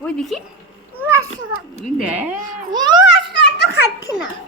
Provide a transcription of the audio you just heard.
ওই দেখি, ওই দেখ। খাচ্ছি না।